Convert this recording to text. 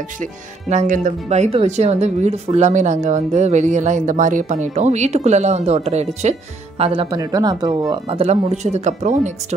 Actually நாங்கள் இந்த பைப்பை வச்சே வந்து வீடு ஃபுல்லாமே நாங்கள் வந்து வெளியெல்லாம் இந்த மாதிரியே பண்ணிட்டோம். வீட்டுக்குள்ளெல்லாம் வந்து ஒட்டரை அடிச்சு அதெல்லாம் பண்ணிட்டோம். நான் அப்புறம் அதெல்லாம் முடிச்சதுக்கப்புறம் நெக்ஸ்ட்.